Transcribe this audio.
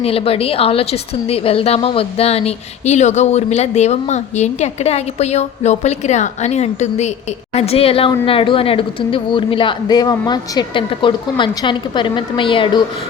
నిలబడి ఆలోచిస్తుంది వెళ్దామా వద్దా అని. ఈలోగా ఊర్మిళ, దేవమ్మ ఏంటి అక్కడే ఆగిపోయావు, లోపలికి రా అని అంటుంది. అజయ్ ఎలా ఉన్నాడు అని అడుగుతుంది ఊర్మిళ. దేవమ్మ, చెట్టంత కొడుకు మంచానికి పరిమితమయ్యాడు.